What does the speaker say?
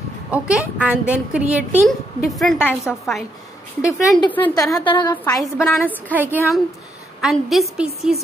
Okay, and then creating different types of file, different different तरह तरह का files बनाना सिखाएंगे हम। And this PC is